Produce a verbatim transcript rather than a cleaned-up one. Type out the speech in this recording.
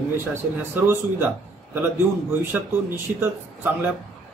गणवेश असेल, ह्या सर्व सुविधा त्याला देऊन भविष्यात तो निश्चितच चांगल्या.